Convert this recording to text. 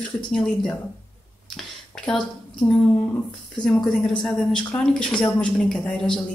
Que eu tinha lido dela. Porque ela fazia uma coisa engraçada nas crónicas, fazia algumas brincadeiras ali.